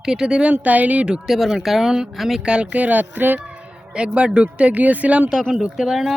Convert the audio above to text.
কেটে দেবেন, তাইলেই ঢুকতে পারবেন। কারণ আমি কালকে রাত্রে একবার ঢুকতে গিয়েছিলাম, তখন ঢুকতে পারে না।